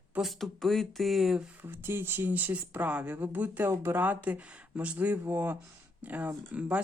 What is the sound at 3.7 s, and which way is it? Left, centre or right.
Speech, right.